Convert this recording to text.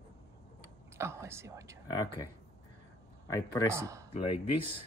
Oh, I see what you. Okay. I press it like this.